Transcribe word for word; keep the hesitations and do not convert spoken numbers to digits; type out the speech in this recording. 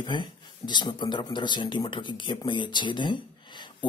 है जिसमें पंद्रह पंद्रह सेंटीमीटर के गैप में ये छेद हैं।